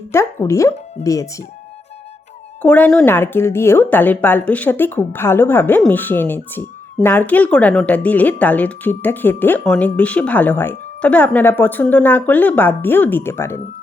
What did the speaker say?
কুড়িয়ে দিয়েছি। কোড়ানো নারকেল দিয়েও তালের পাল্পের সাথে খুব ভালোভাবে মিশিয়ে নিচ্ছি। নারকেল কোড়ানোটা দিলে তালের ক্ষীরটা খেতে অনেক বেশি ভালো হয়, তবে আপনারা পছন্দ না করলে বাদ দিয়েও দিতে পারেন।